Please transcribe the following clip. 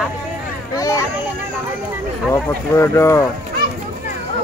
Robert Werder.